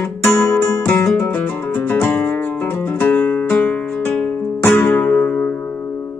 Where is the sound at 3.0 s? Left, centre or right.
Left.